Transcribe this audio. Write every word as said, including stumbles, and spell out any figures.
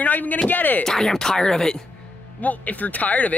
You're not even gonna get it. Daddy, I'm tired of it. Well, if you're tired of it,